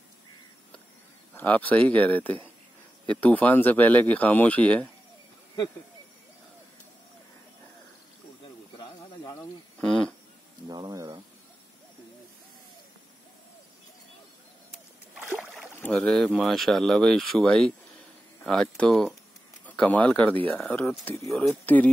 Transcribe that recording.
आप सही कह रहे थे, ये तूफान से पहले की खामोशी है। उधर घुस रहा है झाड़ों में। झाड़ों में जा रहा। अरे माशाअल्लाह भाई इशू भाई, आज तो कमाल कर दिया। अरे तेरी, अरे तेरी।